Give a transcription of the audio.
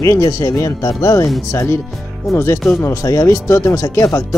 Bien, ya se habían tardado en salir unos de estos, no los había visto. Tenemos aquí a Factor.